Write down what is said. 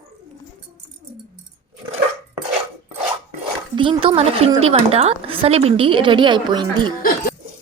దీంతో మన పిండి వంట సలిపిండి రెడీ అయిపోయింది.